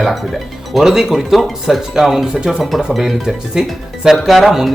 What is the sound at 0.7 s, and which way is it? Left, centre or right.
Speech, centre.